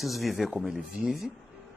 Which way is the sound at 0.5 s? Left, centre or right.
Centre.